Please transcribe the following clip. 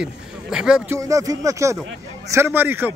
الحباب توعنا فين ما كانوا. السلام عليكم.